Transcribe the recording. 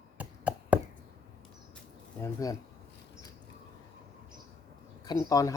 เนี่ยเพื่อน ขั้นตอน